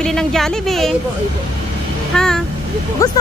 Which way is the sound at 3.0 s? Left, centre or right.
Centre.